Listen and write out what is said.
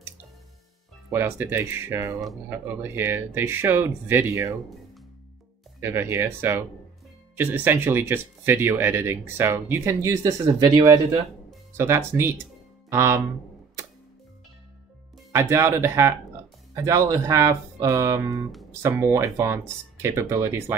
What else did they show over here? They showed video over here, so just essentially just video editing. So you can use this as a video editor, so that's neat. I doubt it'll have some more advanced capabilities.